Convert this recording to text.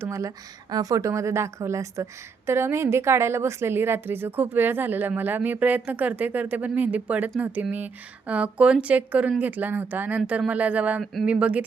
तुम्हाला फोटोमध्ये दाखवलं असतं. तर मेहंदी काढायला बसलेली रात्रीचं, खूप वेळ झालेला मला. मी प्रयत्न करते करते पण मेहंदी पडत नव्हती. मी कोन चेक करून घेतला नव्हता. नंतर मला जेव्हा मी बघितलं.